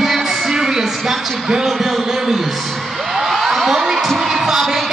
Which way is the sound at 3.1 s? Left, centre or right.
Centre.